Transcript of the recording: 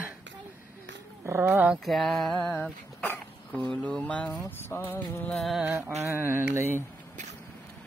Rakaat kullu man shalla alaihi.